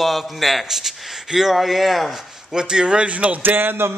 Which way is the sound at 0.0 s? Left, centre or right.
Centre.